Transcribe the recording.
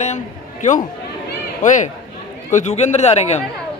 हम क्यों? ओए कोई जू के अंदर जा रहे हैं क्या हम?